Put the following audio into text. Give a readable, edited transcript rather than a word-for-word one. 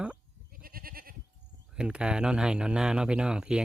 เพิ่นกะนอนไฮ่นอนนาเนาะพี่น้อง เถีย